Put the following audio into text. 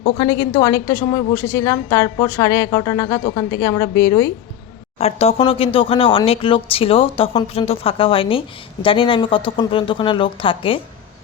ওখানে কিন্তু অনেকটা সময় বসেছিলাম, তারপর 11:30 নাগাদ ওখান থেকে আমরা বেরোই। আর তখনও কিন্তু ওখানে অনেক লোক ছিল, তখন পর্যন্ত ফাঁকা হয়নি। জানি না আমি কতক্ষণ পর্যন্ত ওখানে লোক থাকে।